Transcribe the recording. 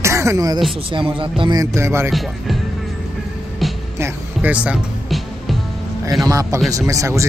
Noi adesso siamo esattamente, mi pare, qua. Questa è una mappa che si è messa così.